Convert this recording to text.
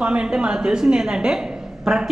స్వామి అంటే మనకు తెలిసింది ఏంటంటే ప్రతి